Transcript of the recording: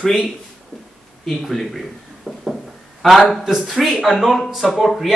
Pre-equilibrium. And there's three unknown support.